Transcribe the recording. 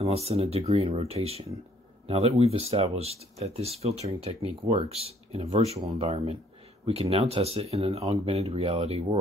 and less than a degree in rotation. Now that we've established that this filtering technique works in a virtual environment, we can now test it in an augmented reality world.